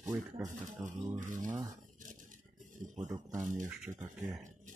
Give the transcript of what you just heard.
Płytkach taka wyłożona. Tu pod oknami jeszcze takie.